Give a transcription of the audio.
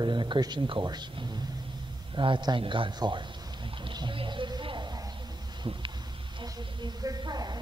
In a Christian course. I thank God for it. Good prayer, Pastor. Good prayer.